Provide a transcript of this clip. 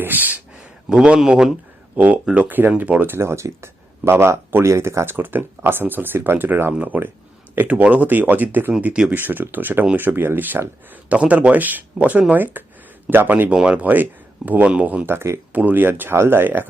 বেশ। ভুবন মোহন ও লক্ষ্মীরানীর বড় ছেলে অজিত। বাবা কলিয়ারিতে কাজ করতেন আসানসোল শিল্পাঞ্চলের রামনগরে। একটু বড় হতেই অজিত দেখলেন দ্বিতীয় বিশ্বযুদ্ধ, সেটা 1942 সাল। তখন তার বয়স বছর 9। জাপানি বোমার ভয়ে ভুবন মোহন তাকে পুরুলিয়ার ঝালদায় এক